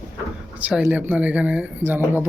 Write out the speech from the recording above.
চাইলে আপনারা এখানে জামা কাপড়।